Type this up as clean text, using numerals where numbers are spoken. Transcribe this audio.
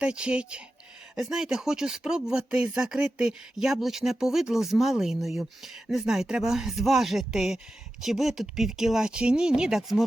Вистачить. Ви знаєте, хочу спробувати закрити яблучне повидло з малиною. Не знаю, треба зважити, чи буде тут півкіла, чи ні. Ні, так.